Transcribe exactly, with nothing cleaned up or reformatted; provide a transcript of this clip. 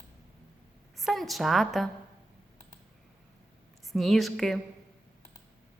Санчата, сніжки.